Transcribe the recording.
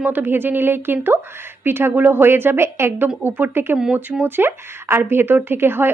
মতো ভেজে নিলেই কিন্তু পিঠাগুলো হয়ে যাবে একদম উপর থেকে মুচমুচে আর ভেতর থেকে হয়।